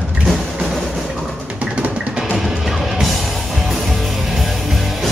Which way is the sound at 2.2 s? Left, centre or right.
Centre.